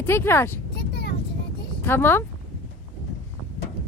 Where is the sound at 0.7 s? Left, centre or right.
Left.